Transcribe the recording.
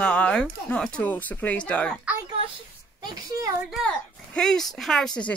No, not at all, so please don't. I got a big shield, look. Whose house is this?